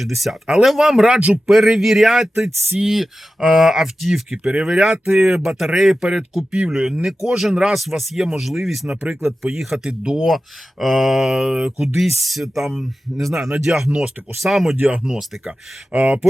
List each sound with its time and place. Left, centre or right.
0.0 s speech: centre
4.3 s speech: right
4.6 s speech: centre
10.2 s speech: centre
11.9 s speech: centre
14.8 s speech: right